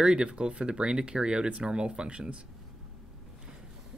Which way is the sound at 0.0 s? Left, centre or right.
Right.